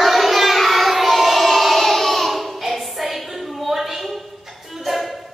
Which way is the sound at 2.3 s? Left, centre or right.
Centre.